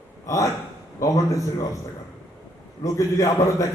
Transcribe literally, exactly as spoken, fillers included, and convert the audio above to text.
আর গভর্নেন্সের ব্যবস্থা করা। লোকে যদি আবারও দেখে।